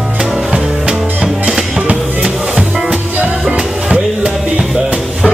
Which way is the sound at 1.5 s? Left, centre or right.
Centre.